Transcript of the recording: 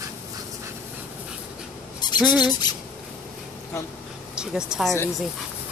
Come. She gets tired easy.